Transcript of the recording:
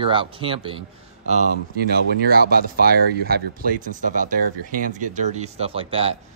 You're out camping, you know, when you're out by the fire, you have your plates and stuff out there. If your hands get dirty, stuff like that.